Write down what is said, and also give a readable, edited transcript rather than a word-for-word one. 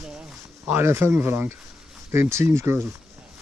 Ej, det er fandme for langt. Det er en times kørsel.